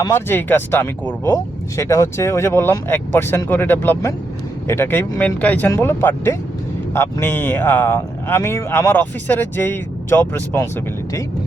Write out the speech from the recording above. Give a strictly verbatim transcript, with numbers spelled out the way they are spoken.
আমার যেই কাজটা আমি করব সেটা হচ্ছে ওই যে বললাম এক পার্সেন্ট করে ডেভেলপমেন্ট, এটাকেই মেন কাইজেন বলে পার ডে। আপনি আমি আমার অফিসারের যেই জব রেসপন্সিবিলিটি।